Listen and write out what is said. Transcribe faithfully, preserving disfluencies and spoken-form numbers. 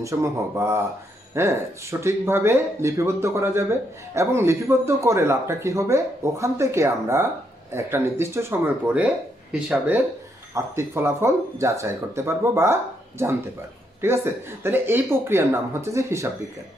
সমূহ বা হ্যাঁ সঠিকভাবে লিপিবদ্ধ করা যাবে এবং লিপিবদ্ধ করে লাভটা কি হবে, ওখান থেকে আমরা একটা নির্দিষ্ট সময় পরে হিসাবের আর্থিক ফলাফল যাচাই করতে পারবো বা জানতে পারবো। ঠিক আছে, তাহলে এই প্রক্রিয়ার নাম হচ্ছে যে হিসাব বিজ্ঞান।